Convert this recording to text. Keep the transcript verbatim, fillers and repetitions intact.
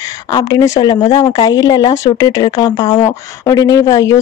அப்படின்னு சொல்லும் போது அவன் கையிலெல்லாம் சுட்டுட்டு இருக்கான் பாவம். உடனே இவ ஐயோ.